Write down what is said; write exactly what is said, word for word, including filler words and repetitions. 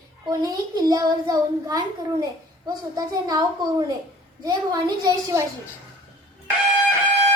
कोणीही किल्ल्यावर जाऊन घाण करू नये व स्वतःचे नाव करू नये. जय भवानी, जय शिवाजी.